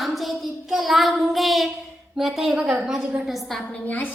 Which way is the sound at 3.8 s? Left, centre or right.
Left.